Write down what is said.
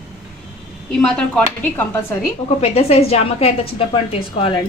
ఈ మాత్రం quantity compulsory. ఒక పెద్ద సైజ్ జామకాయ అంత చింతపండు తీసుకోవాలండి.